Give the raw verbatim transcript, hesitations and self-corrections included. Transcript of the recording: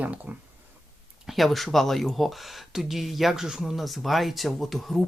Я вишивала його тоді, як же ж воно називається, от.